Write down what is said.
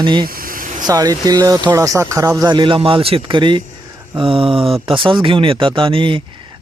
आणि चाळीतील थोडासा खराब झालेला माल शेतकरी तसाच घेऊन येतात आणि.